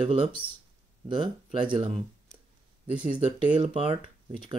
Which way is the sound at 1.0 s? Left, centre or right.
Centre.